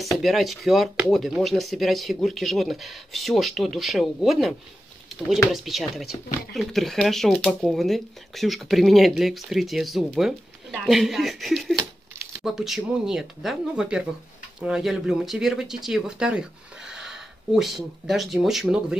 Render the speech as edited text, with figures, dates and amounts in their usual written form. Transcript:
Собирать QR-коды, можно собирать фигурки животных. Все, что душе угодно, будем распечатывать. Конструкторы хорошо упакованы. Ксюшка применяет для их вскрытия зубы. Да. А почему нет? Да? Ну, во-первых, я люблю мотивировать детей. Во-вторых, осень, дожди, очень много времени.